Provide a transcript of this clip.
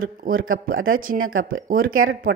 ஒரு கப்பு, அதாவது சின்ன கப்பு, ஒரு கேரட்.